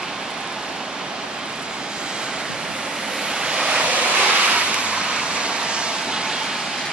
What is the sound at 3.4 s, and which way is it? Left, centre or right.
Waves, centre.